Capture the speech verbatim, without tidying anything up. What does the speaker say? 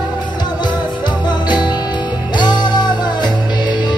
Sama-sama pengalaman hidup.